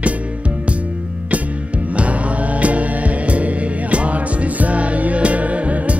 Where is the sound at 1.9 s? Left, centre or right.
Right.